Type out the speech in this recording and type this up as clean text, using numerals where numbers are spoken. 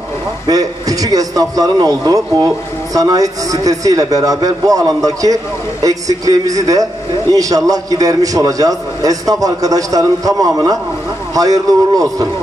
Ve küçük esnafların olduğu bu sanayi sitesiyle beraber bu alandaki eksikliğimizi de inşallah gidermiş olacağız. Esnaf arkadaşların tamamına hayırlı uğurlu olsun.